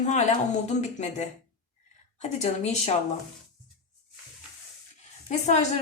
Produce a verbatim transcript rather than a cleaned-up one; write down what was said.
Hala umudum bitmedi. Hadi canım, inşallah. Mesajları.